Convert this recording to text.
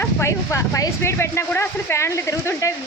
5 speed పెట్టినా కూడా అసలు ఫ్యాన్లు తిరుగుతుంటే.